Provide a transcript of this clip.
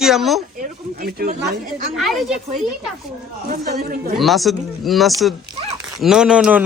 কি আম্মু? Masud, Masud, no no no.